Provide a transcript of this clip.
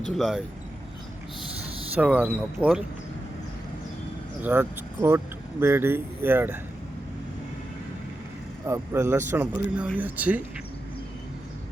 જુલાઈ, સવારનો પોર, રાજકોટ બેડી યાર્ડ. આપણે લસણ ભરીને આવ્યા છીએ.